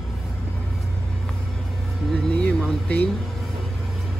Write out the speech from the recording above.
Tingnan niyo yung mountain.